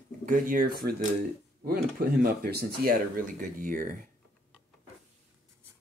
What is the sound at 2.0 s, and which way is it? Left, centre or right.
Speech, right.